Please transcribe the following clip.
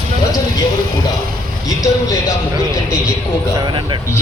ప్రజలు ఎవరు కూడా ఇద్దరు లేదా ముగ్గురు కంటే ఎక్కువగా. 700.